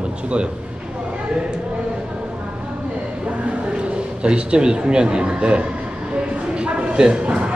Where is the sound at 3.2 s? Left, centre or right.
Right.